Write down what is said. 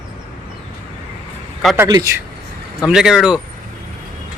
का टाकलीच समजे काय वेडू?